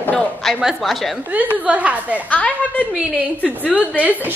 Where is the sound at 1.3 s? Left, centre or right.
Right.